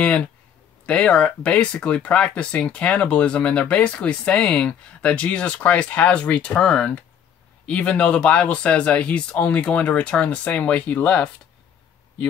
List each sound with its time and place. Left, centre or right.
0.8 s speech: centre